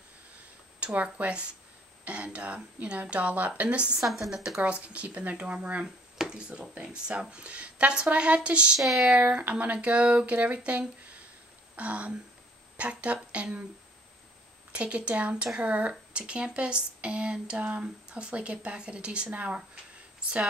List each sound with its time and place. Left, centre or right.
0.9 s speech: right
6.1 s a sound: centre
6.8 s speech: centre
8.7 s speech: centre
9.4 s speech: right
14.7 s speech: right